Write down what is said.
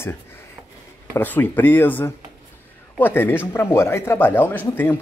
Para sua empresa, ou até mesmo para morar e trabalhar ao mesmo tempo.